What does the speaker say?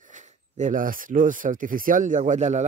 De las luz artificial, ya guarda la.